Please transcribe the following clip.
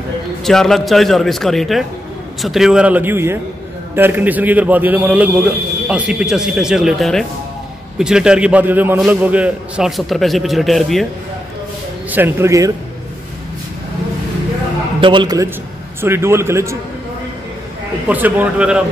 4,40,000 रुपये इसका रेट है। छतरी वगैरह लगी हुई है। टायर कंडीशन की अगर बात करें तो मानो लगभग 80-85 पैसे अगले टायर है। पिछले टायर की बात करें तो मानो लगभग 60-70 पैसे पिछले टायर भी है। Centre gear, double clutch, sorry dual clutch, ऊपर से बोनट वगैरह।